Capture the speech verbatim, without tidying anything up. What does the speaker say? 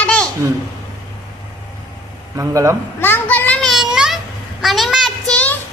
ம் மங்களம். மங்களம் என்னும் மணிமாட்சி.